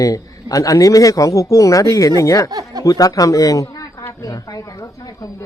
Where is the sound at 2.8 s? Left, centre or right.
Left.